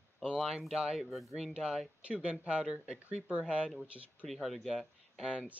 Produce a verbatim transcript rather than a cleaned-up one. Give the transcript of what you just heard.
A lime dye, a green dye, two gunpowder, a creeper head, which is pretty hard to get, and